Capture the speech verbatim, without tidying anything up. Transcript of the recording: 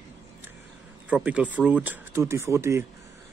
Tropical fruit, tutti frutti.